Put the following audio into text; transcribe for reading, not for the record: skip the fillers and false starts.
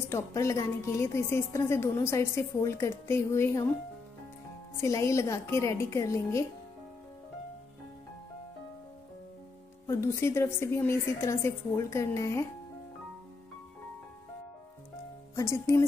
Stopper लगाने के लिए। तो इसे इस तरह से दोनों साइड से फोल्ड करते हुए हम सिलाई लगा के रेडी कर लेंगे। और दूसरी तरफ से भी हमें इसी तरह से फोल्ड करना है। और जितनी हमें